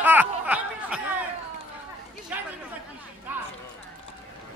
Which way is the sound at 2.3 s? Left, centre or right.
Centre.